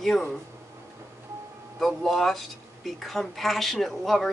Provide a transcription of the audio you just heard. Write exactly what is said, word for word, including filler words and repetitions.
Hume, the lost become passionate lovers.